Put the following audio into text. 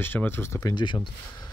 metrów, 150.